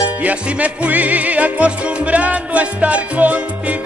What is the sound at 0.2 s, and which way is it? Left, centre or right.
Music, centre.